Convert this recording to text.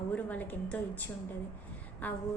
ఊరు వాళ్ళకి ఎంతో ఇచ్చి ఉంటుంది. ఆ ఊరు.